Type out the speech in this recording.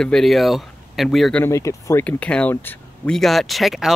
Video, and we are gonna make it freaking count. We got, check out.